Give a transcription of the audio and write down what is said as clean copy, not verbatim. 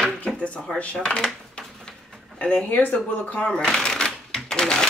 Give this a hard shuffle. And then here's the Wheel of Karma. In the